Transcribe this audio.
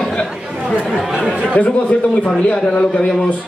Es un concierto muy familiar, era lo que habíamos.